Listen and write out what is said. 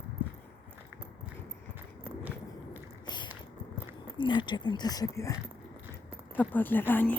Inaczej bym to zrobiła. To podlewanie.